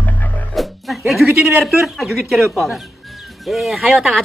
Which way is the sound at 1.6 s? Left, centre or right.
Centre.